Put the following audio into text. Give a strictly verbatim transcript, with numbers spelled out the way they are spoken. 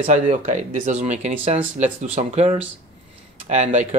Decided, okay, this doesn't make any sense, let's do some curls. And I